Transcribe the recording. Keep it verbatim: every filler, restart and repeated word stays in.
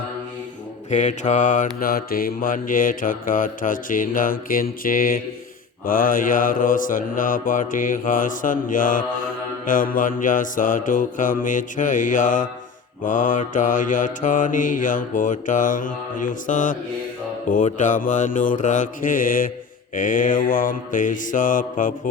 เพทานาติมันเยทกาทจินังกินจิ มายาโรสนาปฏิหาสัญญา มัญญาสาตุขมิชยา มาตายาธานิยังโปตังอายุสา โปตามนุรักเค เอวัมปิสัพพ